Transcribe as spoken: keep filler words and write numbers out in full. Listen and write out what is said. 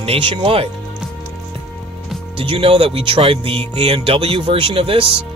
Nationwide. Did you know that we tried the A and W version of this?